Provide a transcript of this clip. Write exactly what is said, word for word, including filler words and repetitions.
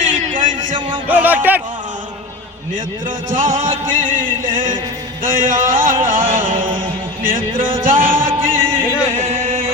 कैशव बापा, नेत्र झाकिले दयाळा, नेत्र झाकिले.